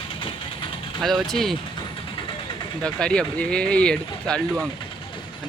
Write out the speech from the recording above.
அதை வச்சு இந்த கறி அப்படியே எடுத்து அள்ளுவாங்க.